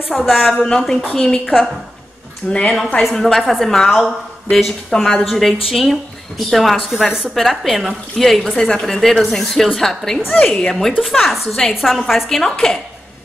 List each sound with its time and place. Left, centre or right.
0.1 s a woman's voice: centre
0.6 s a woman's voice: centre
1.4 s a woman's voice: centre
2.4 s a woman's voice: left
3.0 s a woman's voice: centre
7.3 s a woman's voice: centre
10.9 s a woman's voice: centre
11.1 s a woman's voice: centre